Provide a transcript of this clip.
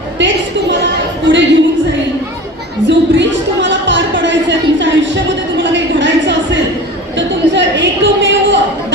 तेच तुम्हाला पुढे घेऊन जाईल. जो ब्रिज तुम्हाला पार पडायचा आहे, तुमच्या आयुष्यामध्ये तुम्हाला काही घडायचं असेल तर तुमचं एकमेव.